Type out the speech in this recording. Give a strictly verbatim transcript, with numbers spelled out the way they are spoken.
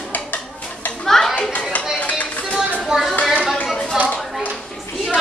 All right, they're gonna play a game similar to Foursquare, but it's called Three.